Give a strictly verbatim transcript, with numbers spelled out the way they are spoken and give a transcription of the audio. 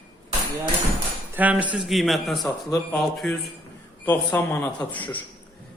Yəni təmirsiz qiymətinə satılır, altı yüz doxsan manata düşür.